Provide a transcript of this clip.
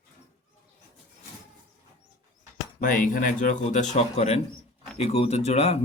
ভাই এখানে এক জোড়া কবুতর শখ করেন, এই কবুতর জোড়া।